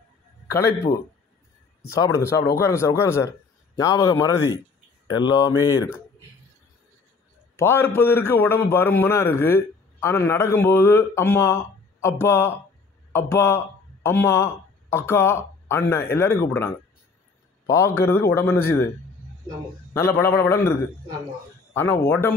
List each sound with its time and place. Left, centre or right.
1.9 s a man's voice: centre
7.5 s a man's voice: centre
19.9 s a man's voice: centre
21.7 s a man's voice: centre